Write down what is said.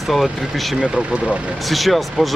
Стало 3000 метров квадратных. Сейчас пожар.